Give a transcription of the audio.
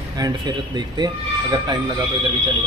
And फिर देखते हैं, अगर टाइम लगा तो इधर भी चले।